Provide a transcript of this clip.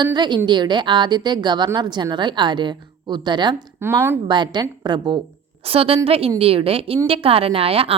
സ്വതന്ത്ര ഇന്ത്യയുടെ ആദ്യത്തെ ഗവർണർ ജനറൽ ആര്? ഉത്തരം മൗണ്ട് ബാറ്റൺ പ്രഭു. സ്വതന്ത്ര ഇന്ത്യയുടെ ഇന്ത്യക്കാരനായ